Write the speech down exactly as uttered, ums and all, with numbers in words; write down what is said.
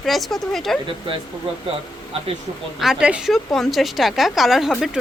Price কত ভাই এটার? এটা প্রাইস পড়বে আপনার আঠাইশশো পঞ্চাশ। আঠাশশো পঞ্চাশ টাকা। কালার হবে।